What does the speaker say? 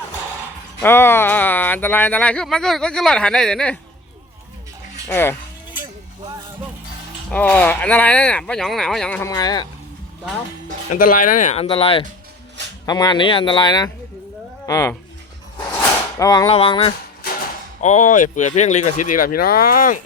เอออันตรายอันตรายคือมันก็คือรอดหันได้เลยเนี่ย เออ เอออันตรายนะเนี่ยป้าหยองนะป้าหยองทำไงอะ อันตรายนะเนี่ยอันตราย ทำงานนี้อันตรายนะ เออ ระวังระวังนะ โอ้ยเปิดเพลงลิขสิทธิ์อีกแล้วพี่น้อง